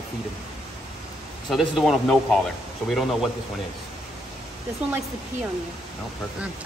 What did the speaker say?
Feed him. So this is the one with no collar, so we don't know what this one is. This one likes to pee on you. Oh, perfect.